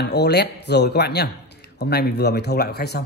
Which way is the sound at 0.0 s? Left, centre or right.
Left.